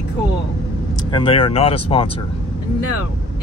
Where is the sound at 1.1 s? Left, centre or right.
Left.